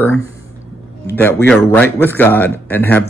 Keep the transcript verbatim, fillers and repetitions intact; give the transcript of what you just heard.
That we are right with God and have